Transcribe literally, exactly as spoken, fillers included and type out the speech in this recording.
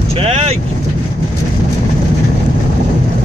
Çek.